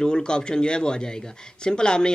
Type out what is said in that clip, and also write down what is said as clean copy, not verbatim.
Role का option जो है वो आ जाएगा। सिंपल आपने।